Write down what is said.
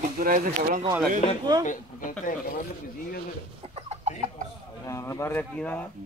Pintura de ese cabrón como la que porque este cabrón de Cuisillos. Sí, pues. Barre aquí, ¿no?